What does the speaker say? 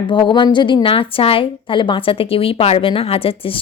ভগবান যদি না চায় তাহলে বাঁচাতে কেউই পারবে না, হাজার চেষ্টা।